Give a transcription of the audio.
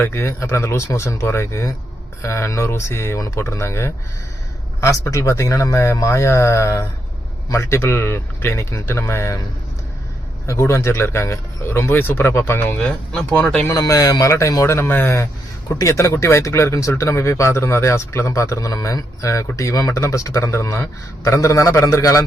அப்புறம் அந்த loose motion போகிறதுக்கு இன்னொரு ஊசி ஒன்று போட்டிருந்தாங்க. ஹாஸ்பிட்டல் பார்த்தீங்கன்னா நம்ம மாயா மல்டிபிள் கிளினிக்ன்ட்டு நம்ம கூடுவாஞ்சேரியில் இருக்காங்க. ரொம்பவே சூப்பராக பார்ப்பாங்க அவங்க. நான் போன டைமும் நம்ம மழை டைமோட நம்ம குட்டி எத்தனை குட்டி வயிற்றுக்குள்ளே இருக்குன்னு சொல்லிட்டு நம்ம போய் பார்த்துருந்தோம். அதே ஹாஸ்பிட்டலில் தான் பார்த்துருந்தோம். நம்ம குட்டி இவன் மட்டும் தான் ஃபஸ்ட்டு பிறந்திருந்தானா பிறந்திருக்காளான்னு.